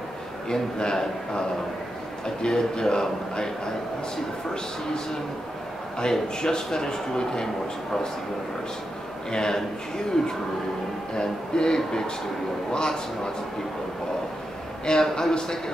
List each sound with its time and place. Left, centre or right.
0.5 s speech: left
2.4 s speech: left
6.2 s speech: left
9.3 s speech: left
14.9 s speech: left